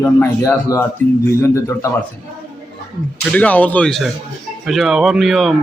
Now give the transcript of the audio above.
মাইরে আসলো আর দুইজন ধরতে পারছে না। এদিকে আহত হয়েছে। আচ্ছা, এখন।